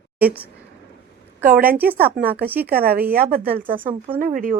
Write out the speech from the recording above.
हेच कवड्यांची स्थापना कशी करावी याबद्दलचा संपूर्ण व्हिडिओ.